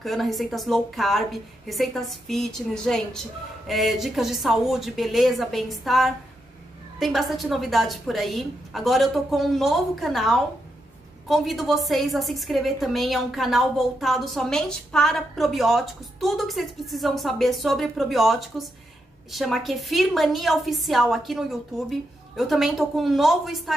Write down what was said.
Receitas low carb, receitas fitness, gente, dicas de saúde, beleza, bem-estar. Tem bastante novidade por aí. Agora eu tô com um novo canal. Convido vocês a se inscrever também, é um canal voltado somente para probióticos. Tudo que vocês precisam saber sobre probióticos. Chama Kefir Mania Oficial aqui no YouTube. Eu também tô com um novo Instagram.